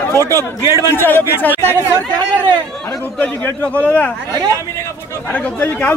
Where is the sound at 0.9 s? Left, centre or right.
Left.